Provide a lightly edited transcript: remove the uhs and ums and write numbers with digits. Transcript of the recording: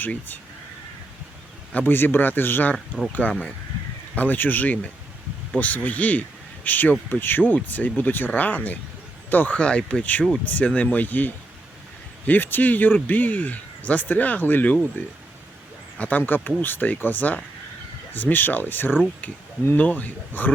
Жить, аби зібрати жар руками, але чужими, бо свої, що печуться й будуть рани, то хай печуться, не мої. І в тій юрбі застрягли люди, а там капуста і коза, змішались руки, ноги, груди.